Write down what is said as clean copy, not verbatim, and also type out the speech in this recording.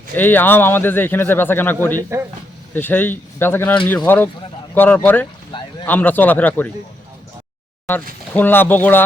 এই আম আমাদের যে এখানে যে বেচাকেনা করি, তো সেই বেচাকেনা নির্ভর করার পরে আমরা চলাফেরা করি। আর খুলনা, বগুড়া।